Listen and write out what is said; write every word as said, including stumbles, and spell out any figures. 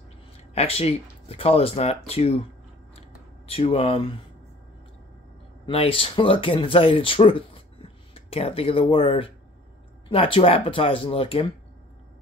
Actually, the color's not too, too um, nice looking, to tell you the truth. Can't think of the word. Not too appetizing looking.